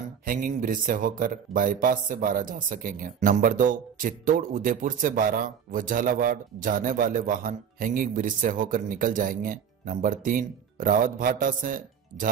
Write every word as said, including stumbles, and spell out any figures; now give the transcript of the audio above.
Hanging bridge से होकर bypass से बारह जा सकेंगे। नंबर दो, चित्तौड़ उदयपुर से बारह व झालावाड़ जाने वाले वाहन हैंगिंग ब्रिज से होकर निकल जाएंगे। नंबर तीन, रावत भाटा से।